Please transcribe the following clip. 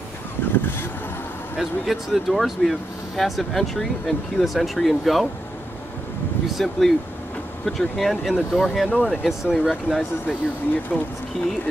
As we get to the doors, we have passive entry and keyless entry and go. You simply put your hand in the door handle and it instantly recognizes that your vehicle's key.